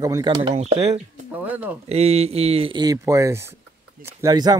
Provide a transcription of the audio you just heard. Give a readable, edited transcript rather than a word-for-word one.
Comunicando con usted. Está bueno. Y pues le avisamos.